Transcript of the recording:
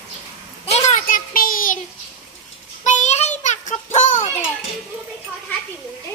ได้หอจะปีน ปีให้บักข้าวโพดเลย ไปขอท้าปีหนูได้